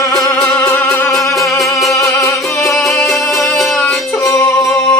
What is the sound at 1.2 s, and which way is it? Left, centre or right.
Music, centre.